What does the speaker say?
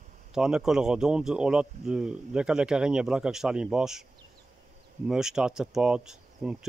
Está na cor redondo ao lado daquela carrinha branca que está ali embaixo, mas está tapado com.